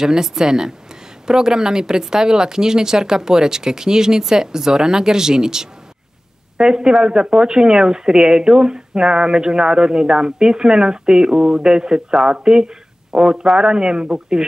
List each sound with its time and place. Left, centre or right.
0.0 s speech: centre